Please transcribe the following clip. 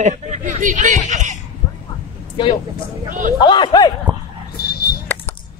Yo, yo. Awas, hei.